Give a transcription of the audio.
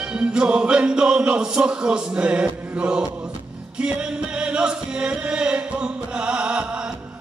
Yo vendo unos ojos negros, ¿quién me los quiere comprar?